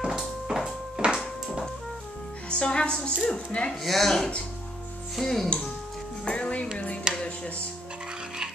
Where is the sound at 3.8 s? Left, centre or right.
Centre.